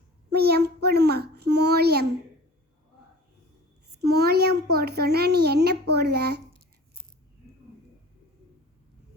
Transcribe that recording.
M போடுமா? Small M. Small M போட சொன்னா நீ என்ன போடுவ?